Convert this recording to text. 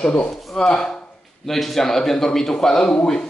Noi abbiamo dormito qua da lui.